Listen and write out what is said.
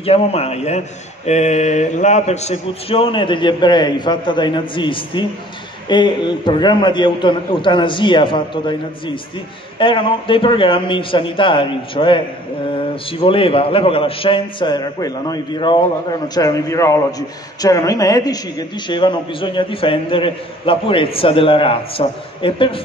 Dimentichiamo mai, la persecuzione degli ebrei fatta dai nazisti e il programma di eutanasia fatto dai nazisti erano dei programmi sanitari, cioè si voleva, all'epoca la scienza era quella, no? I virologi, non c'erano i virologi, c'erano i medici che dicevano bisogna difendere la purezza della razza e per